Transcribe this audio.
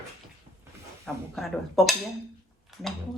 อะโวคาโด ปกเยอะแม่